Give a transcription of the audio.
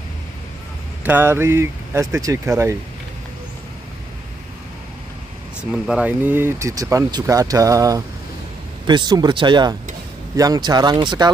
Dari STJ Garai. Sementara ini di depan juga ada bis Sumberjaya yang jarang sekali.